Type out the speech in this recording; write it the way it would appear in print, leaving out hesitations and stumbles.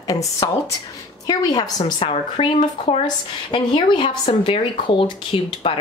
And salt. Here we have some sour cream, of course, and here we have some very cold cubed butter.